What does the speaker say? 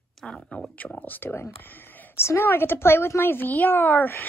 I don't know what Jamal's doing. So now I get to play with my VR.